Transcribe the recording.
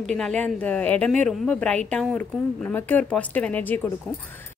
அப்படின்னாலே அந்த இடமே ரொம்ப பிரைட்டாகவும் இருக்கும், நமக்கே ஒரு பாசிட்டிவ் எனர்ஜி கொடுக்கும்.